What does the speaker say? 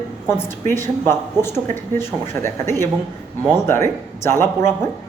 Constipation বা কোষ্ঠকাঠিন্যের সমস্যা দেখা দেয় এবং মলদ্বারে জ্বালা পোড়া হয়।